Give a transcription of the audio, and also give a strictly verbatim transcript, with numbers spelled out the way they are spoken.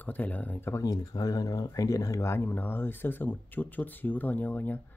Có thể là các bác nhìn hơi hơi nó ánh điện hơi lóa nhưng mà nó hơi xước xước một chút chút xíu thôi nha các bác nhá.